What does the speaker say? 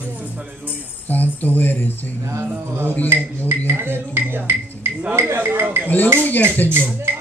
Santo eres, Señor. Gloria, gloria sea tu nombre, Señor. Aleluya, Señor.